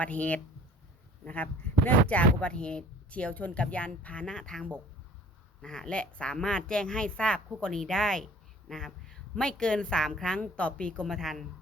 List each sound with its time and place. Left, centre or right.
0.0 s speech: centre
11.0 s speech: centre